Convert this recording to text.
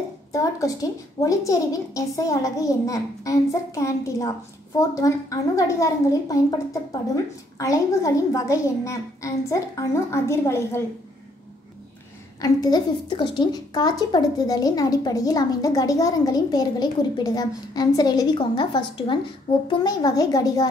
Third question, ஒளிச்செறிவின் SI அலகு என்ன? Answer candela. Fourth one, அணு கடிகாரங்களில் பயன்படுத்தப்படும் அலைவுகளின் வகை என்ன? ஆன்சர் அணு அதிர்வலைகள். அடுத்தது ஃபிஃப்த் கொஸ்டின், காட்சிப்படுத்துதலின் அடிப்படையில் அமைந்த கடிகாரங்களின் பெயர்களை குறிப்பிடுக. ஆன்சர் எழுதிக்கோங்க. ஃபர்ஸ்ட் ஒன், ஒப்புமை வகை கடிகாரம்.